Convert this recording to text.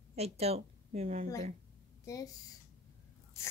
I don't remember. Like this.